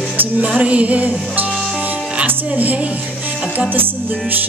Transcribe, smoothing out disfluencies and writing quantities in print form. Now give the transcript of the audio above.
To Mariette, I said, hey, I've got the solution.